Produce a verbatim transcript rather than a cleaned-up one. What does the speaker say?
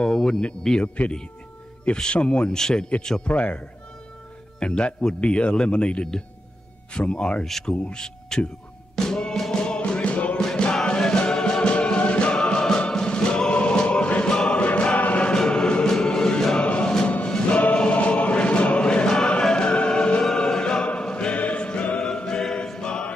Oh, wouldn't it be a pity if someone said it's a prayer, and that would be eliminated from our schools too. Glory, glory, hallelujah. Glory, glory, hallelujah. Glory, glory, hallelujah. His truth is my